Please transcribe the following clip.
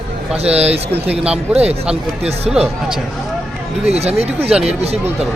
পাশে স্কুল থেকে নাম করে স্নান করতে এসেছিলো। আচ্ছা। ডুবে গেছে, আমি এটুকুই জানি, এর বেশি বলতে পারবো না।